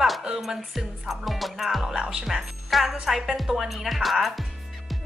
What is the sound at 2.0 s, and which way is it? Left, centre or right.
Speech, right.